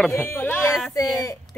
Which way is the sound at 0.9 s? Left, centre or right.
Left.